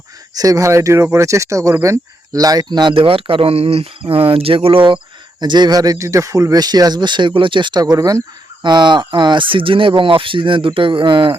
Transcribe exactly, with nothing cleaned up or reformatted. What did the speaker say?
সেই ভ্যারাইটির ওপরে চেষ্টা করবেন লাইট না দেওয়ার, কারণ যেগুলো যেই ভ্যারাইটিতে ফুল বেশি আসবে সেইগুলো চেষ্টা করবেন সিজনে এবং অফ সিজনে দুটো।